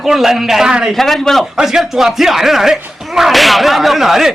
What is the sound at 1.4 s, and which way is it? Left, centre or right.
A man's voice, centre.